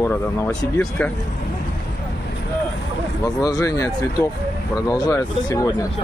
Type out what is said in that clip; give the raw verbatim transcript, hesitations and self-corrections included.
Города Новосибирска. Возложение цветов продолжается сегодня.